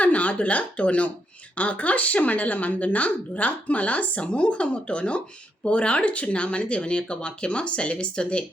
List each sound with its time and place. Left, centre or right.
0.0 s speech: left